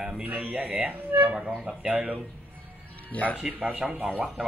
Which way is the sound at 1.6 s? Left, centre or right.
Centre.